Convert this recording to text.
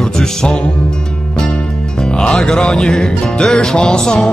Du son, à grogner des chansons.